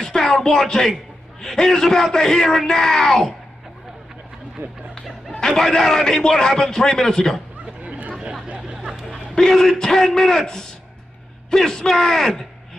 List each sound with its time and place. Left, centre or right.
0.0 s a sound: centre
0.7 s a man's voice: centre
4.6 s speech: right
5.4 s a man's voice: centre
8.5 s a sound: centre
9.3 s a man's voice: centre